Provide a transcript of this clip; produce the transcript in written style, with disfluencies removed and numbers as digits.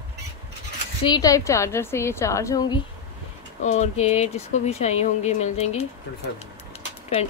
सी type charger से ये charge होंगी और ये जिसको भी चाहिए होंगी मिल जाएंगी।